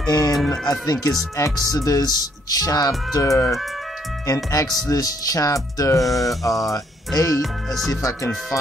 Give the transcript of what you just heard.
In, I think it's Exodus chapter 8. Let's see if I can